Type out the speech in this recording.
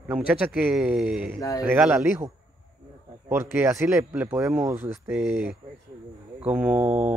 La muchacha que regala al hijo. Porque así le podemos, como.